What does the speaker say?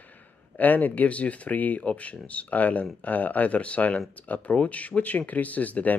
And it gives you three options: either silent approach, which increases the damage.